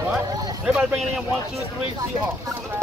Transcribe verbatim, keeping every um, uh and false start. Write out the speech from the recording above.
All right? Everybody bringing in one, two, three, Seahawks.